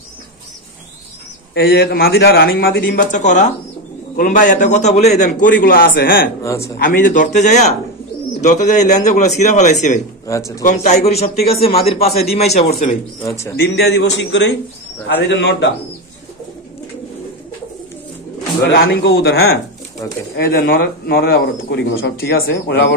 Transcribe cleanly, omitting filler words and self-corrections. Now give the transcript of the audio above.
এই যে মাদিটা রানিং মাদি, ডিম বাচ্চা করা। কলম ভাই একটা কথা বলি, এই দেন কড়িগুলো আছে, হ্যাঁ। আচ্ছা। আমি এই যে ধরতে যাই ল্যাঞ্জা গুলো ছিঁড়া ফেলাইছি ভাই। আচ্ছা, কম টাই করি সব ঠিক আছে। মাদির পাশে ডিম আইসা পড়ছে ভাই। আচ্ছা, ডিম দিয়ে দিব শীঘ্রই। আর এই যে নটটা রানিং কবুতর, হ্যাঁ। ওকে। এই যে নরের আবার কড়িগুলো সব ঠিক আছে, ওরা আবার।